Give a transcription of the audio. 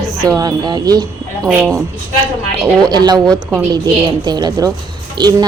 So ಹಾಗಾಗಿ ಎಲ್ಲ ಓದ್ಕೊಂಡಿದ್ದೀರಿ ಅಂತ ಹೇಳಿದ್ರು. ಇನ್ನು.